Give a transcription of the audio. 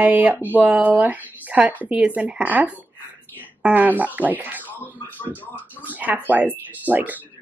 I will cut these in half, like halfwise, like.